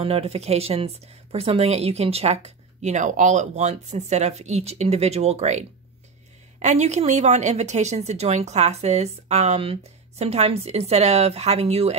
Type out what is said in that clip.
Notifications for something that you can check, you know, all at once instead of each individual grade. And you can leave on invitations to join classes. Sometimes instead of having you